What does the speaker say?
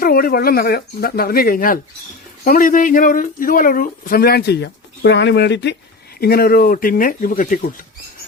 ഓടി വെള്ളം നിറഞ്ഞു കഴിഞ്ഞാൽ നമ്മളിത് ഇങ്ങനെ ഇതുപോലെ ഒരു സംവിധാനം ചെയ്യാം. ഒരു ആണി മേടിയിട്ട് ഇങ്ങനെ ഒരു ടിന്ന് ഇത് കെട്ടിക്കൊടുത്തു.